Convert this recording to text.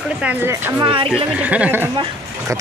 கூட தாண்டல. அம்மா 6 கிலோமீட்டர். அம்மா.